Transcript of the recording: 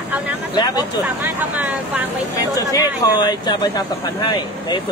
เอาน้ำมา และเป็นจุด สามารถเอามาวางไว้ที่ เป็นจุดที่คอยจะประชาสัมพันธ์ให้ใน